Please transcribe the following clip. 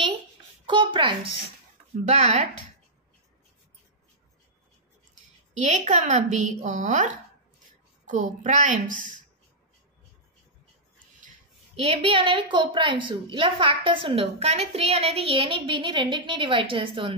Coprimes, but A comma B are coprimes. AB అనేవి coprimes, ఇలా factors ఉండవు. కానీ 3 అనేది ఏని బిని రెండింటిని డివైడ్ చేస్తుంది.